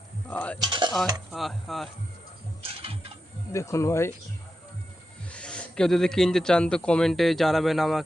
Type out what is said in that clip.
আয় আয় আয় আয়। দেখুন ভাই, কেউ যদি কিনতে চান তো কমেন্টে জানাবেন আমাকে।